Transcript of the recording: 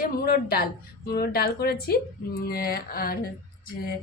মুড়োর ডাল করেছি। আর হচ্ছে।